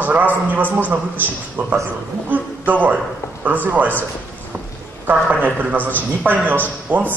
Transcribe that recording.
Разум невозможно вытащить вот так. Ну, давай, развивайся. Как понять предназначение? Не поймешь. Он